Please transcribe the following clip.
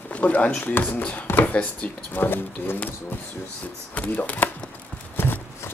Und anschließend befestigt man den Soziussitz wieder.